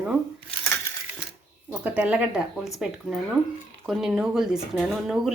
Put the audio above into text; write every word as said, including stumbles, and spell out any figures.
ఒక తెల్లగడ్డ ఒలిసి పెట్టుకున్నాను. కొన్ని నూగులు తీసుకున్నాను. నూగులు.